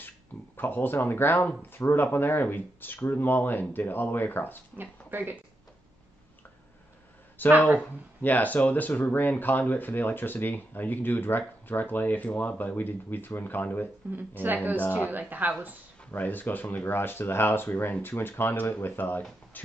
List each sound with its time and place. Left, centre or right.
0.6 s speech: left
4.7 s speech: right
7.4 s speech: left
14.1 s speech: right
16.1 s speech: left
19.6 s shuffle: left